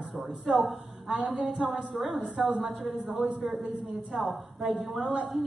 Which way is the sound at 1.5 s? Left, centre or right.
Right.